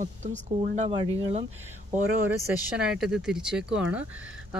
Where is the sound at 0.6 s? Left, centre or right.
Right.